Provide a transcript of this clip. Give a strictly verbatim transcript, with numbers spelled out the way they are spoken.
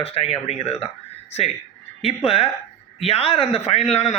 வச்சிட்டாங்க அப்படிங்கிறது தான். சரி, இப்போ யார் அந்த ஃபைனலான?